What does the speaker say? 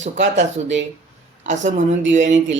सुखात असू दे, असं म्हणून दिव्याने तिला.